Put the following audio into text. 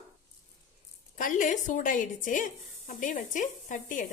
கல் சூடாயிடுச்சு. அப்படியே வச்சு தட்டி.